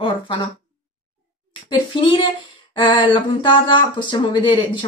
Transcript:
orfana. Per finire la puntata possiamo vedere, diciamo,